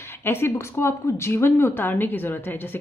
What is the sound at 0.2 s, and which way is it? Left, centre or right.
Speech, left.